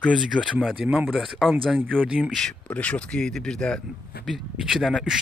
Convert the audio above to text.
Gözü götürmədi. Mən burada ancaq gördüyüm iş reşotka idi. Bir də iki dənə, üç.